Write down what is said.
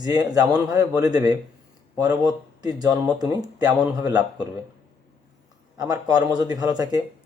যেমনভাবে বলি দেবে, পরবর্তী জন্ম তুমি তেমনভাবে লাভ করবে। আমার কর্ম যদি ভালো থাকে,